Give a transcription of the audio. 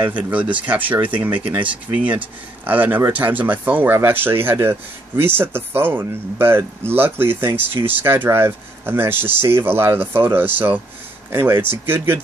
It really does capture everything and make it nice and convenient. I've had a number of times on my phone where I've actually had to reset the phone, but luckily, thanks to SkyDrive, I've managed to save a lot of the photos. So anyway, it's a good